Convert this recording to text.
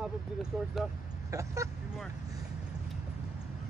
Hop up to the shortstop. Two more.